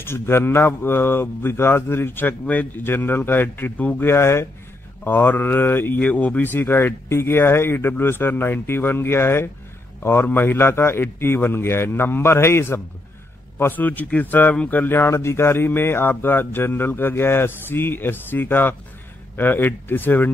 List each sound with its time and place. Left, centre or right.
0.0 s speech: left
4.1 s speech: left